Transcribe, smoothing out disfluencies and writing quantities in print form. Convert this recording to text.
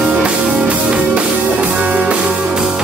(no speech)